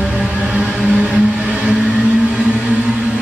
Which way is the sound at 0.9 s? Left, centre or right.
Right.